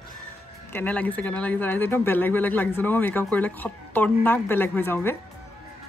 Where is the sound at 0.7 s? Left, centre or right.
Centre.